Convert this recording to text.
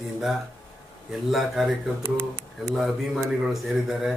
ಎಲ್ಲ ಕಾರ್ಯಕರ್ತರು, ಎಲ್ಲ ಅಭಿಮಾನಿಗಳು ಸೇರಿದ್ದಾರೆ.